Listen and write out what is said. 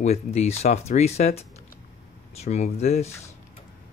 With the soft reset. Let's remove this.